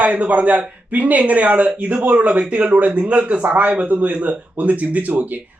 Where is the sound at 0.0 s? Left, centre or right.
Right.